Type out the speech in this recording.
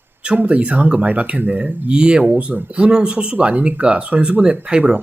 처음부터 이상한 거 많이 박혔네. 2의 5승. 9는 소수가 아니니까 소인수분해 타입으로.